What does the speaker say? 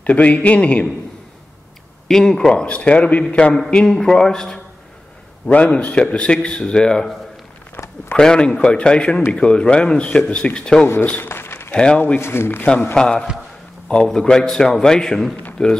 To be in him, in Christ. How do we become in Christ? Romans chapter 6 is our crowning quotation, because Romans chapter 6 tells us how we can become part of the great salvation that has